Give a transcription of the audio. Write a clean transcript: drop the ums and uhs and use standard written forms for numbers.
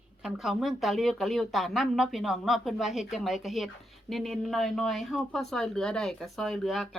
คันเข้าเมืองตาหลิ่วก็หลิ่วตานำเนาะพี่น้องเนาะ เพิ่นว่าเฮ็ดจั่งใดก็เฮ็ด นิดๆ หน่อยๆ เฮาพอซ่อยเหลือได้ก็ซ่อยเหลือกั